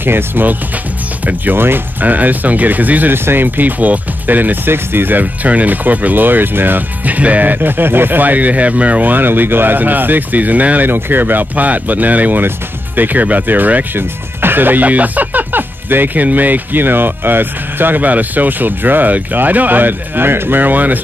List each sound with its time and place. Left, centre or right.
0.0 s speech: right
10.9 s speech: right
13.9 s speech: right